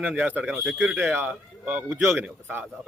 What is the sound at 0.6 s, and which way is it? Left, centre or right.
Speech, centre.